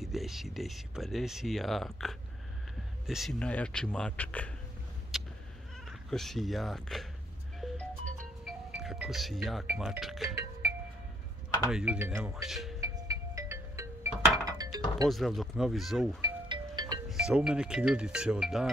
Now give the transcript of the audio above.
Gde si, gde si, pa gde si jak? Gde si najjači mačak? Kako si jak? Kako si jak mačak? Ovo je, ljudi, nemoguće. Pozdrav dok me ovi zovu. Zovu me neki ljudi ceo dan.